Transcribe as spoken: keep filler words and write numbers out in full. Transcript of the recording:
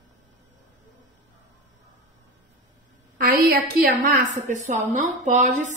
Aí, aqui a massa, pessoal, não pode